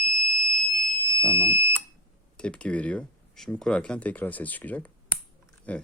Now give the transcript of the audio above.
Hemen tepki veriyor. Şimdi kurarken tekrar ses çıkacak. Evet.